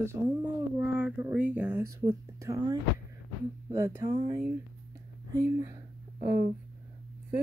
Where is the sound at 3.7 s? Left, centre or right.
Centre.